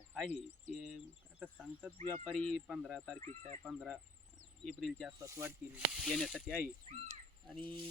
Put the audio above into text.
आहे. ते आता सांगतात व्यापारी 15 तारखेच्या, 15 एप्रिलच्या आसपास वाढतील, देण्यासाठी आहे आणि.